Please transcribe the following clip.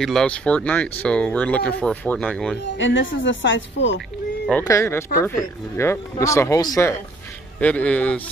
He loves Fortnite, so we're looking for a Fortnite one. And this is a size full. Okay, that's perfect. Yep, it's a whole set. It is.